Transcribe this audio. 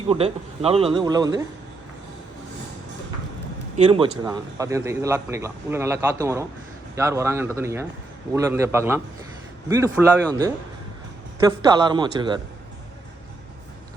கூட்டு நடுவில் வந்து உள்ளே வந்து இரும்பு வச்சுருக்காங்க. பார்த்தீங்கன்னா இது லாக் பண்ணிக்கலாம். உள்ளே நல்லா காற்றும் வரும். யார் வராங்கன்றது நீங்கள் உள்ளேருந்தே பார்க்கலாம். வீடு ஃபுல்லாகவே வந்து தெஃப்ட் அலாரமாக வச்சுருக்காரு.